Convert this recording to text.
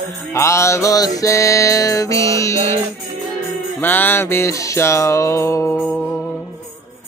I will serve my show.